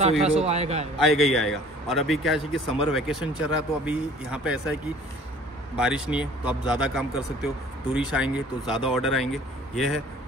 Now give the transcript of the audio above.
1800 आएगा। आएगा ही आएगा। और अभी क्या है कि समर वेकेशन चल रहा है, तो अभी यहाँ पे ऐसा है कि बारिश नहीं है तो आप ज़्यादा काम कर सकते हो, टूरिस्ट आएंगे तो ज़्यादा ऑर्डर आएंगे, ये है।